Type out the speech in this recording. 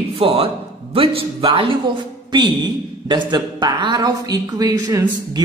For which value of p does the pair of equations